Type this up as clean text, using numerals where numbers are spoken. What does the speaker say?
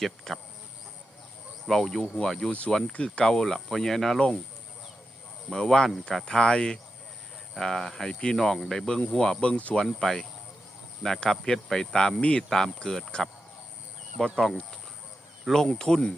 7 ครับ เว้าอยู่ฮั้วอยู่สวนคือเก่าล่ะ พ่อใหญ่ณรงค์ เมื่อวานก็ถ่ายให้พี่น้องได้เบิ่งฮั้วเบิ่งสวนไปนะครับ เฮ็ดไปตามมีตามเกิดครับ บ่ต้องลงทุน